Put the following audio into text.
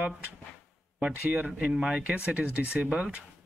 But here in my case it is disabled.